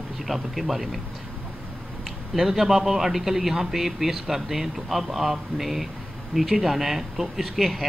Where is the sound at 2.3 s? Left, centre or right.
Centre.